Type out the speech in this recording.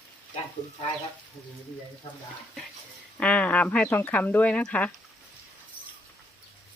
จานคุณชายครับโอ้โหดีใหญ่ไม่ธรรมดา อาบให้ทองคำด้วยนะคะ